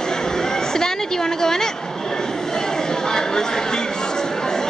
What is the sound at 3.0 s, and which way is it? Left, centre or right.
Chatter, left.